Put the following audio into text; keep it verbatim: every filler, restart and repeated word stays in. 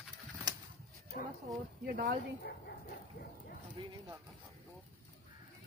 थोड़ा सा और ये डाल दें। अभी नहीं डालना।